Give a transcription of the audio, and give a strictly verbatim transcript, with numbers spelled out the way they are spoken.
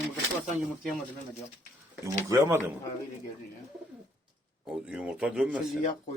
Yumurtası var, sen yumurtlayamadım Mehmet ya. Yumurtlayamadı mı? Ha, öyle görünüyor. O yumurta dönmesin. Şimdi yap koy.